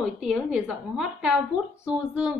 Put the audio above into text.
Nổi tiếng vì giọng hót cao vút, du dương.